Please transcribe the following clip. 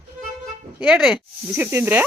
ಹೇಳ್ರಿ, ಬಿಸ್ಕಿಟ್ ತಿಂದ್ರೆ?